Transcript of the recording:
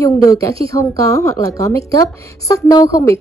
Dùng được cả khi không có hoặc là có make up. Sắc nâu không bị.